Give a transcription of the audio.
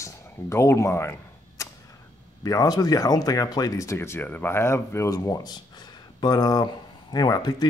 Goldmine. Be honest with you, I don't think I played these tickets yet. If I have, it was once. But anyway, I picked